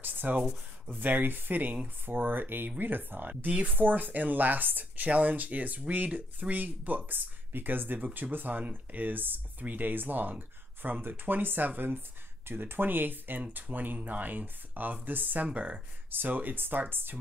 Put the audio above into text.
So very fitting for a readathon. The fourth and last challenge is read 3 books, because the Booktubeathon is 3 days long, from the 27th to the 28th and 29th of December. So it starts